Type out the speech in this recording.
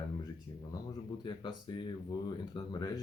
Житті, вона може бути якраз і в інтернет-мережі.